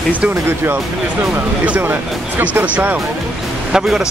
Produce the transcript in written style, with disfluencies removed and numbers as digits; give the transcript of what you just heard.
He's doing a good job. He's doing well. He's doing it. He's got a sail. Have we got a